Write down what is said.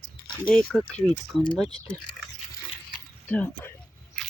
Деяка квітка, бачите? Так.